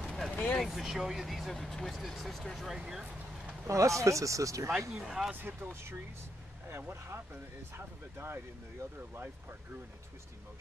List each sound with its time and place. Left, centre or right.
0.0 s vehicle: centre
0.3 s vehicle: left
0.7 s speech: centre
2.8 s speech: centre
3.6 s speech: right
4.9 s speech: centre
5.3 s speech: right
5.6 s speech: right
7.7 s speech: right